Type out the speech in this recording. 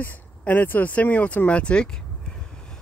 And it's a semi-automatic.